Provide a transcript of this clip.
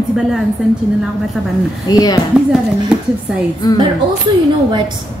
Ba le Sandton la go Batla banna. These are the negative sides. But also, you know what?